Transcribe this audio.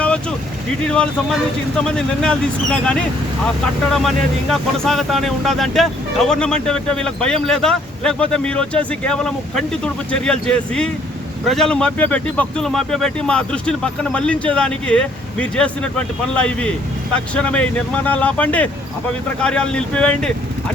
కావచ్చు, టీటీడీ వాళ్ళకి సంబంధించి ఇంతమంది నిర్ణయాలు తీసుకున్నా కానీ ఆ కట్టడం అనేది ఇంకా కొనసాగుతానే ఉండదంటే గవర్నమెంట్ అంటే వీళ్ళకి భయం లేదా? లేకపోతే మీరు వచ్చేసి కేవలం కంటి తుడుపు చర్యలు చేసి ప్రజలు మభ్యపెట్టి, భక్తులు మభ్యపెట్టి మా దృష్టిని పక్కన మళ్లించేదానికి మీరు చేస్తున్నటువంటి పనులు ఇవి. తక్షణమే ఈ నిర్మాణాలు ఆపండి, అపవిత్ర కార్యాలు నిలిపివేయండి.